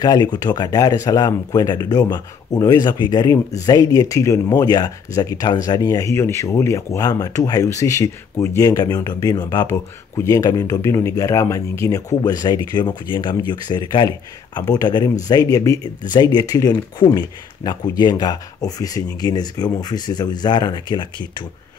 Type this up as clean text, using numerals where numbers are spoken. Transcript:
Kutoka Dar es Salaam kwenda Dodoma unaweza kuigharimu zaidi ya trilioni 1 za Kitanzania. Hiyo ni shughuli ya kuhama tu, haihusishi kujenga miundombinu, ambapo kujenga miundombinu ni gharama nyingine kubwa zaidi, ikiwemo kujenga mji wa kiserikali ambao utagharimu zaidi ya trilioni 10 na kujenga ofisi nyingine zikiwemo ofisi za wizara na kila kitu.